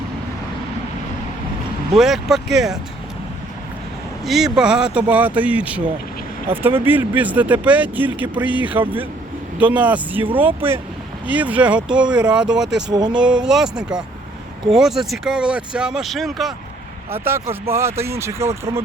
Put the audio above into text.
Black пакет і багато-багато іншого. Автомобіль без ДТП, тільки приїхав до нас з Європи і вже готовий радувати свого нового власника. Кого зацікавила ця машинка, а також багато інших електромобілів.